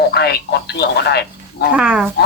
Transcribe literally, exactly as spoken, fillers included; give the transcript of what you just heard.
ให้กดเครื่องก็ได้ ค่ะ